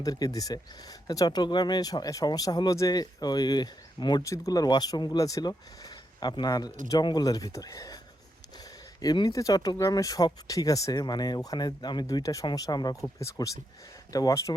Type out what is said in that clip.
আমাদেরকে দিছে। চট্টগ্রামে সমস্যা হলো যে ওই মসজিদগুলোর ওয়াশরুমগুলো ছিল আপনার জঙ্গলের ভিতরে। এমনিতে চট্টগ্রামে সব ঠিক আছে, মানে ওখানে আমি দুইটা সমস্যা আমরা খুব ফেস করছি। একটা ওয়াশরুম।